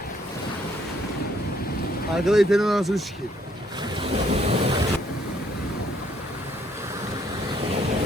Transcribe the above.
Arkada itenin anasını sikeyim.